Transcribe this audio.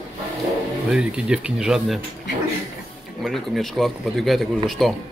Смотрите, какие девки не жадные. Маринка мне шоколадку подвигает, я говорю, за что?